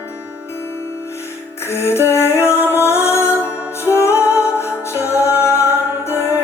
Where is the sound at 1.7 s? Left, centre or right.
Left.